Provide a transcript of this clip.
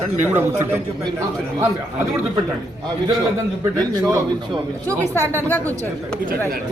మేము కూడా కూర్చుంటాం. అది కూడా చూపెట్టండి, ఇద్దరు లేదని చూపెట్టండి, మేము కూడా కూర్చుంటాం. చూపిస్తా అంటానుగా, కూర్చోండి. రైట్.